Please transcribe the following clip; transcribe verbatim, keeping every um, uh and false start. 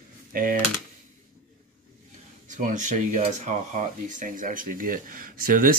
And it's going to show you guys how hot these things actually get. So this